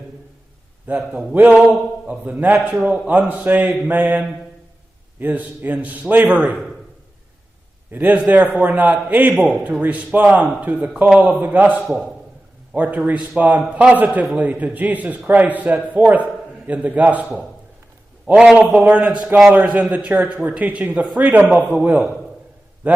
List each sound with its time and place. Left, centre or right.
0.8 s speech: right
2.7 s a man's voice: centre
3.1 s speech: centre
5.2 s speech: right
7.9 s speech: right
11.8 s a man's voice: centre
12.7 s a man's voice: right
19.5 s a man's voice: centre